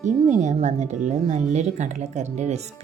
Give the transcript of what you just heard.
ഇന്ന് ഞാൻ വന്നിട്ടുള്ളത് നല്ലൊരു കടലക്കറിന്റെ റെസിപ്പി.